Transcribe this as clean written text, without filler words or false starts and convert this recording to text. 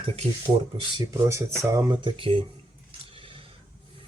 Такий корпус. Всі просять саме такий.